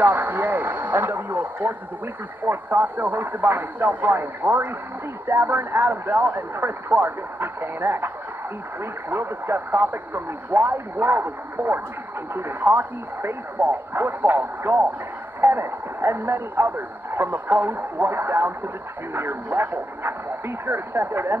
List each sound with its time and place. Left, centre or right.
0.0 s speech: right
9.1 s speech: right